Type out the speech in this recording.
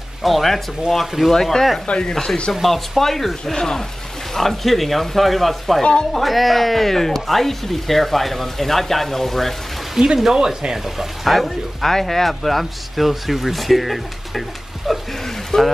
Oh, that's a walk in the You like park. that? I thought you were going to say something about spiders or something. I'm kidding. I'm talking about spiders. Oh my God. I used to be terrified of them, and I've gotten over it. Even Noah's handled them. Haven't you? I have, but I'm still super scared.